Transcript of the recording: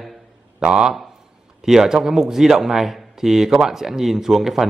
Đó. Thì ở trong cái mục di động này thì các bạn sẽ nhìn xuống cái phần.